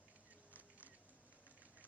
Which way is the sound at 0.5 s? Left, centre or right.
Right.